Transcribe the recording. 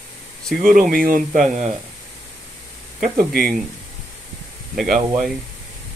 Siguro mingon ta nga katuging nag-away.